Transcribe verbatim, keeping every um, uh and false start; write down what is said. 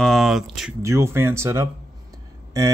Uh, dual fan setup.